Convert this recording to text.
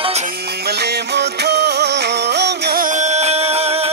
Changmale mo thonga.